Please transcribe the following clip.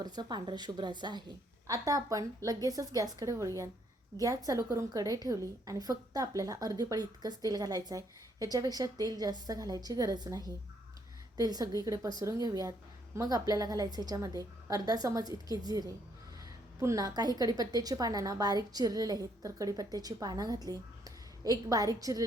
वरचं पांढरं शुभ्र असं आहे. आता आपण लगेचच गॅसकडे वळूयात. गॅस चालू करून कढई ठेवली आणि फक्त आपल्याला अर्धी पळी इतकंच तेल घालायचं आहे. याच्यापेक्षा तेल जास्त घालायची गरज नाही. तेल सगळीकडे पसरून घेऊयात. मग आपल्याला घालायचं याच्यामध्ये अर्धा चमच इतके जिरे, पुन्हा काही कढीपत्त्याची पानांना बारीक चिरलेले आहेत तर कढीपत्त्याची पानं घातली, एक बारीक चिरलेली.